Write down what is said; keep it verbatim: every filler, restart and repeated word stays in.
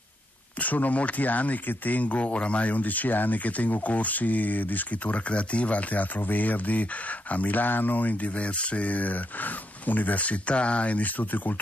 Sono molti anni che tengo, oramai undici anni, che tengo corsi di scrittura creativa al Teatro Verdi, a Milano, in diverse università, in istituti culturali.